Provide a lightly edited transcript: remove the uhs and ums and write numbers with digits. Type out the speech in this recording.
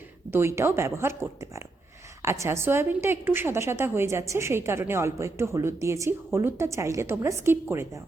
দইটাও ব্যবহার করতে পারো। আচ্ছা, সয়াবিনটা একটু সাদা সাদা হয়ে যাচ্ছে, সেই কারণে অল্প একটু হলুদ দিয়েছি। হলুদটা চাইলে তোমরা স্কিপ করে দাও।